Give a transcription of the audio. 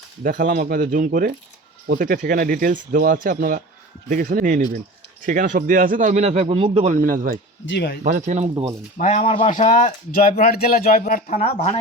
দেখালাম আপনাদের জুম করে, প্রত্যেকটা ঠিকানা ডিটেলস দেওয়া আছে, আপনারা দেখে শুনে নিয়ে নেবেন। ঠিকানা সব দেওয়া আছে। তাও মিনাজ ভাই একবার মুগ্ধ বলেন। মিনাজ ভাই। জি ভাই। বাসার ঠিকানা মুগ্ধ বলেন। ভাই আমার বাসা জয়পুরহাট জেলা, জয়পুরহাট থানা, ভানা।